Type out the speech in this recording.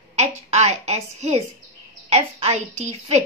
HIS his, FIT fit.